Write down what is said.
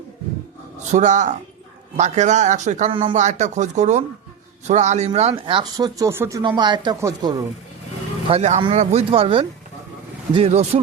সূরা বাকারা 151 নম্বর আয়াতটা খোঁজ করুন, সূরা আল ইমরান 164 নম্বর আয়াতটা খোঁজ করুন, তাহলে আপনারা বুঝতে পারবেন যে রসুল।